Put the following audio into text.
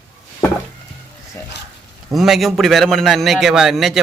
உண்மைக்கும் இப்படி வருமானு நான் நினைச்ச.